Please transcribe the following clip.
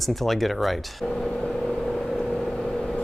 Until I get it right.